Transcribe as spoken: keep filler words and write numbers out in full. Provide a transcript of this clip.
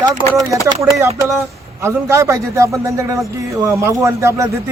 त्याचबरोबर याच्या पुढेही आपल्याला अजून काय पाहिजे ते आपण त्यांच्याकडे नक्की अ, मागू आणि ते आपल्याला देतील.